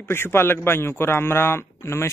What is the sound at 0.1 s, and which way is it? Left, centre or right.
A man's voice, left.